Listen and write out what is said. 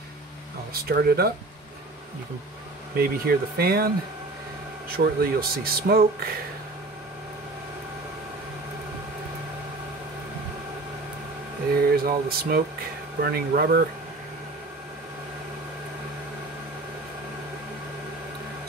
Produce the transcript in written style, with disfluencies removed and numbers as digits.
I'll start it up. You can maybe hear the fan. Shortly you'll see smoke. There's all the smoke burning rubber.